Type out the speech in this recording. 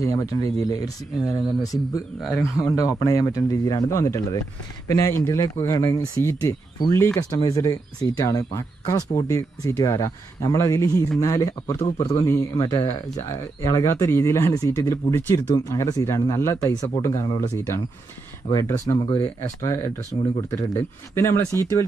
ചെയ്യാൻ പറ്റുന്ന രീതിയിൽ ഒരു സിബ് കാര്യങ്ങൾ കൊണ്ട് ഓപ്പൺ ചെയ്യാൻ പറ്റുന്ന രീതിയിലാണ് ഇത് വന്നിട്ടുള്ളത്. പിന്നെ ഇന്ത്യയിലേക്ക് ആണെങ്കിൽ seat fully customised സീറ്റാണ്. പക്കാ സ്പോട്ടി സീറ്റ് കാരാ. നമ്മളതിൽ ഇരുന്നാൽ അപ്പുറത്തേക്കും ഇപ്പുറത്തേക്കും നീ മറ്റേ ഇളകാത്ത രീതിയിലാണ് സീറ്റ് ഇതിൽ പിടിച്ചിരുത്തും. അങ്ങനെ സീറ്റാണ്. നല്ല തൈ സപ്പോർട്ടും കാര്യങ്ങളുള്ള സീറ്റാണ്. അപ്പോൾ ഹെഡ്രസ്റ്റ് നമുക്കൊരു എക്സ്ട്രാ ഹെഡ്രസ്റ്റും കൂടി കൊടുത്തിട്ടുണ്ട്. പിന്നെ നമ്മളെ സീറ്റ് ബെൽറ്റ്.